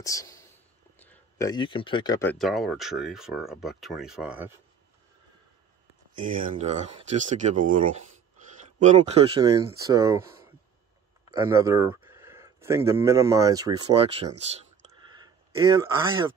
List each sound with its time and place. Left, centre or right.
0.0 s speech: centre
6.5 s speech: right
8.7 s speech: right
15.6 s speech: centre